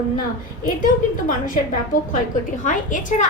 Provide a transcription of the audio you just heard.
বন্যা, এতেও কিন্তু মানুষের ব্যাপক ক্ষয়ক্ষতি হয়। এছাড়া।